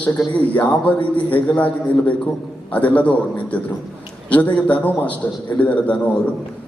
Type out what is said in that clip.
ನಿರ್ದೇಶಕನಿಗೆ ಯಾವ ರೀತಿ ಹೆಗಲಾಗಿ ನಿಲ್ಲಬೇಕು ಅದೆಲ್ಲದೂ ಅವ್ರು ನಿಂತಿದ್ರು. ಜೊತೆಗೆ ಧನು ಮಾಸ್ಟರ್, ಎಲ್ಲಿದ್ದಾರೆ ಧನು ಅವರು?